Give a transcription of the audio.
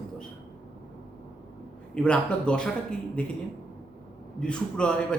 দশা। এবার আপনার দশাটা কি দেখে নিন, যদি শুক্র হয় বা।